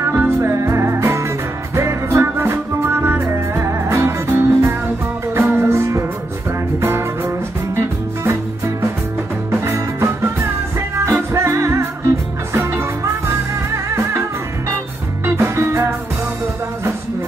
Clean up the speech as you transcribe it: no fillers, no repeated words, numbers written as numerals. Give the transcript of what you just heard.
Mais belo, verde, frango, azul com amarelo. É o combo das as cores pra quitar os gris. Tudo nasce mais belo, azul com amarelo. É o combo das as cores.